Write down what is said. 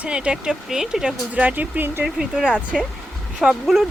এটা একটা প্রিন্ট, এটা গুজরাটি প্রিন্টের ভিতরে আছে। সবগুলো।